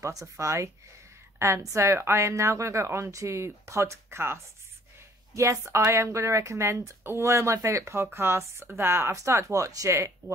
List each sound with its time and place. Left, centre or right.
0.0 s a woman's voice: right
9.1 s a woman's voice: right